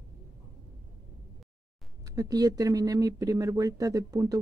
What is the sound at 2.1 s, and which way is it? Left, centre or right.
Speech, centre.